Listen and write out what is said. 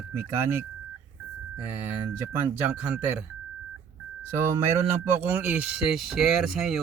Mechanic and Japan Junk Hunter. So mayroon lang po akong i-share sa inyo.